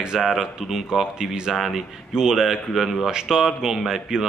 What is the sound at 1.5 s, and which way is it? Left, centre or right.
Speech, centre.